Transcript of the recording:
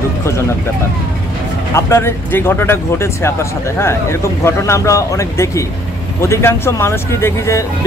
দুঃখজনক ব্যাপার। আপনার যে ঘটনাটা ঘটেছে আপনার সাথে, হ্যাঁ, এরকম ঘটনা আমরা অনেক দেখি। অধিকাংশ মানুষকেই দেখি যে।